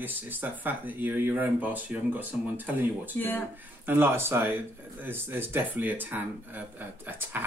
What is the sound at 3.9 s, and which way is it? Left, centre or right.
Speech, right.